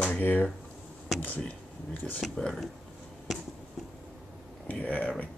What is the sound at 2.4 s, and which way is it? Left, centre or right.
Speech, centre.